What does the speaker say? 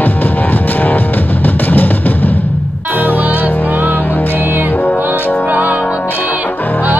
What's wrong with being? What's wrong with being?